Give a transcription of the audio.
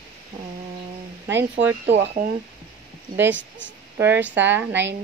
942 akong best pair sa 9.